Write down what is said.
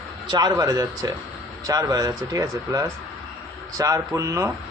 চারবারে যাচ্ছে, চারবারে যাচ্ছে, ঠিক আছে, প্লাস চার পূর্ণ।